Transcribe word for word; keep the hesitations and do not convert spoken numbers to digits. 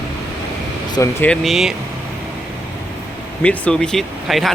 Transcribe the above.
ส่วนเคสนี้ มิตซูบิชิไททัน